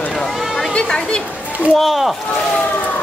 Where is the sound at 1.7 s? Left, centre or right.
Centre.